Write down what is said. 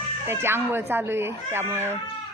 त्याची आंघोळ चालू आहे, त्यामुळं.